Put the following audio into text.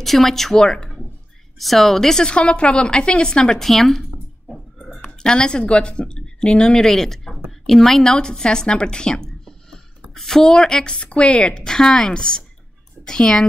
Too much work. So this is homework problem. I think it's number 10. Unless it got renumerated. In my notes, it says number 10. 4x squared times 10.